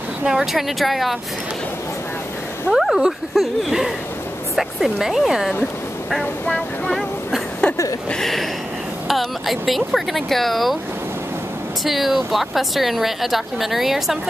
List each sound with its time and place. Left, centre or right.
0.2 s a woman's voice: centre
2.7 s a woman's voice: centre
7.6 s a sound: centre
8.1 s a woman's voice: centre
11.8 s a woman's voice: centre